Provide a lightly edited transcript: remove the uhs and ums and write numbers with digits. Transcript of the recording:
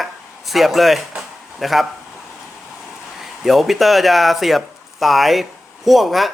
เสียบเลย นะครับ เดี๋ยวพีเตอร์จะเสียบสายพ่วงฮะ